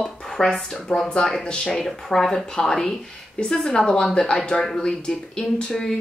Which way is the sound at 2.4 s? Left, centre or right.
Centre.